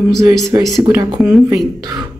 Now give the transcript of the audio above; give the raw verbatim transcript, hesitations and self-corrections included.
Vamos ver se vai segurar com o vento.